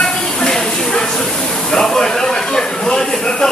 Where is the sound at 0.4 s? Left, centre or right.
Centre.